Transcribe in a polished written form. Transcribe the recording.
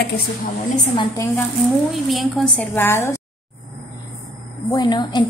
Que sus jabones se mantengan muy bien conservados. Bueno,